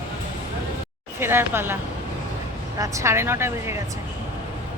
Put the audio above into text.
ফেরার পালা, রাত 9:30 বেজে গেছে।